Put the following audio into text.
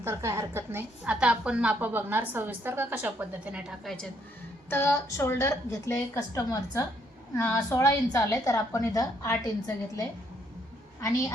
तर काय हरकत नाही. आता आपण मापं बघणार सविस्तर का कशा पद्धतीने टाकायचे. तर शोल्डर घेतले कस्टमरचं 16 इंच आले, तर आपण इथं 8 इंच घेतले आणि.